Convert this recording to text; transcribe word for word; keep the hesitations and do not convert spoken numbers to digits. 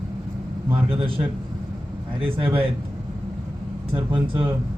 मार्गदर्शक खैरे साहेब आहेत, सरपंच.